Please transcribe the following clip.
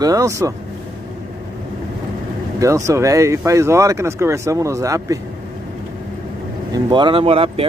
Ganso. Ganso velho, faz hora que nós conversamos no zap. Embora nós morar perto.